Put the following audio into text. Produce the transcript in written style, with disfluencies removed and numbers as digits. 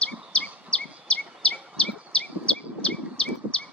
(no speech)